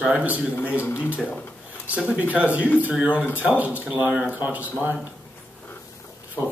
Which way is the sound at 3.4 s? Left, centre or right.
Right.